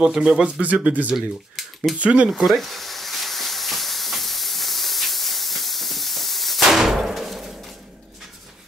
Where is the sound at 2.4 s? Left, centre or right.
Centre.